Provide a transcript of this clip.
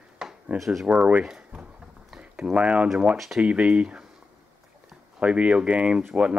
This is where we can lounge and watch TV, play video games, whatnot.